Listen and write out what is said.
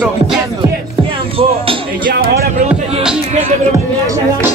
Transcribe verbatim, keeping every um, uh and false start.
Improvisando. Tiempo. Eh, ya, ahora pregunta J D, gente, pero me.